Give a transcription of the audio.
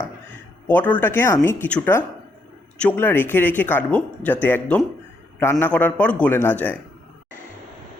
পটলটাকে আমি কিছুটা চোকলা রেখে রেখে কাটবো, যাতে একদম রান্না করার পর গলে না যায়।